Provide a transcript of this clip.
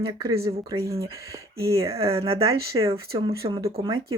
Кризи в Україні. І надальше в цьому всьому документі.